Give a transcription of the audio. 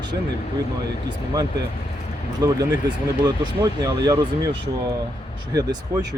Шини, відповідно, якісь моменти, можливо, для них десь вони були тошнотні, але я розумів, що я десь хочу.